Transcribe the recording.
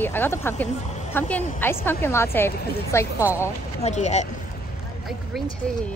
I got the iced pumpkin latte because it's like fall. What'd you get? A green tea.